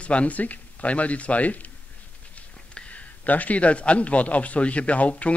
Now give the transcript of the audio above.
20, dreimal die 2. Da steht als Antwort auf solche Behauptungen: